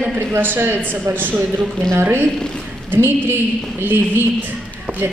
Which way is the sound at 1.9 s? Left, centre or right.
Right.